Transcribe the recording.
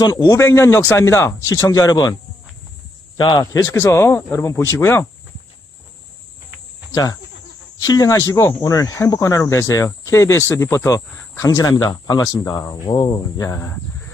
500년 역사입니다. 시청자 여러분. 자, 계속해서 여러분 보시고요. 자, 힐링하시고 오늘 행복한 하루 되세요. KBS 리포터 강진아입니다. 반갑습니다. 오, 야.